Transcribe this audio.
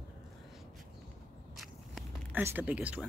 That's the biggest one.